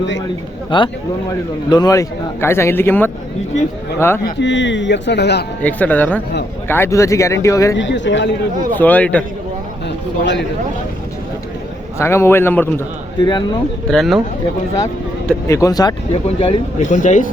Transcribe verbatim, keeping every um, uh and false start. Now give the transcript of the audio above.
हा. लोणवाडी, लोणवाडी. लोणवाळी. काय सांगितली किंमत? हिची? हा. हिची एकसष्ट हजार. एकसष्ट हजार ना? काय दुधाची गॅरंटी वगैरे? हिची सोळा लिटर दूध. सोळा लिटर. हा, सोळा लिटर. सांगा मोबाईल नंबर तुमचा. त्र्याण्णव. त्र्याण्णव. एकोणसाठ. त- एकोणसाठ. एकोणचाळीस. एकोणचाळीस.